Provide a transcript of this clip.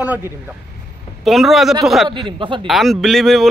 15 দি দিম যাওক। 15,000 টকাত। দি দিম, 10ত দি দিম। আনবিলিভেবল।